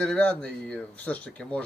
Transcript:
Дерев'яний все ж таки може.